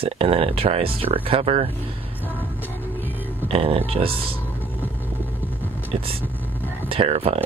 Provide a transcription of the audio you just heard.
And then it tries to recover, and it's terrifying.